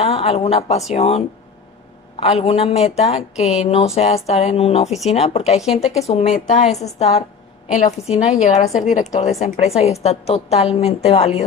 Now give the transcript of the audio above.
Alguna pasión, alguna meta que no sea estar en una oficina, porque hay gente que su meta es estar en la oficina y llegar a ser director de esa empresa y está totalmente válido.